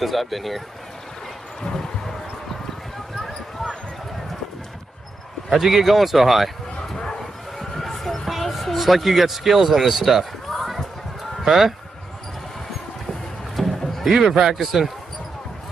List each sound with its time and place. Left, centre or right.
0.0 s speech: centre
1.6 s a sound: centre
5.5 s speech: centre
7.0 s bow-wow: centre
10.5 s a sound: centre
11.4 s speech: centre
13.6 s music: centre
14.1 s speech: centre